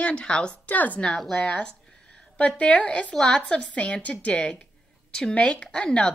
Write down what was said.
House does not last, but there is lots of sand to dig to make another.